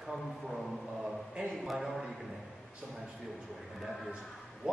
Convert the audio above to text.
Come from any minority you can name, sometimes feel this way, and that is,